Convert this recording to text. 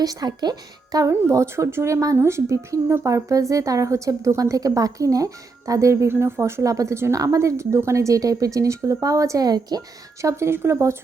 থাকে, কারণ বছর জুড়ে মানুষ বিভিন্ন পারপাসে তারা হচ্ছে দোকান থেকে বাকি নেয় তাদের বিভিন্ন ফসল আবাদের জন্য। আমাদের দোকানে যে টাইপের জিনিসগুলো পাওয়া যায় আর কি, সব জিনিসগুলো বছর।